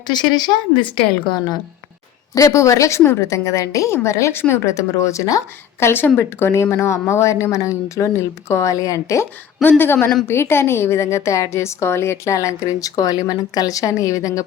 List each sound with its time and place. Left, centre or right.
0.1 s a woman's voice: left
2.3 s a woman's voice: left
5.8 s a woman's voice: left
9.6 s a woman's voice: left